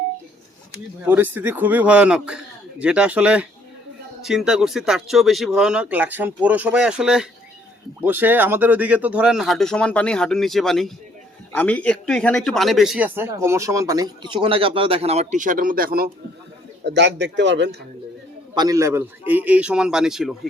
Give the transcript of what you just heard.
পরিস্থিতি খুবই ভয়ানক, যেটা আসলে চিন্তা করছি তার চেয়েও বেশি ভয়ানক। লাকসাম পৌরসভায় আসলে বসে আমাদের ওইদিকে তো ধরেন হাঁটু সমান পানি, হাঁটুর নিচে পানি। আমি একটু এখানে একটু পানি বেশি আছে, কোমর সমান পানি। কিছুক্ষণ আগে আপনারা দেখেন আমার টি শার্টের মধ্যে এখনো দাগ দেখতে পারবেন, পানির লেভেল এই সমান পানি ছিল।